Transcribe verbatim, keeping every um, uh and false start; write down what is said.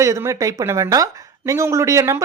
எதுவுமே டைப் பண்ண வேண்டாம். நீங்கள் உங்களுடைய நம்பர்.